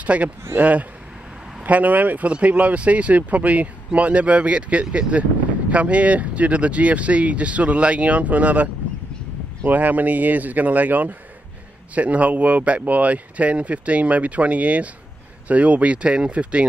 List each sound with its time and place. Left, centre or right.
0.0 s speech: right
9.7 s speech: right